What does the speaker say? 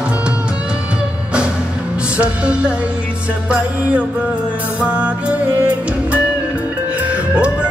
සතුටයි සැපයි ඔබ මාගේ. ඔබ.